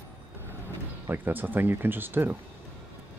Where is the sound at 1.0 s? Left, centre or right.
Right.